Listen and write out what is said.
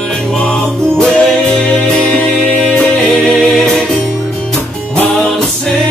And walk away. Hard to say.